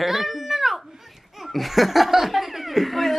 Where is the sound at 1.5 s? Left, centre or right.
Centre.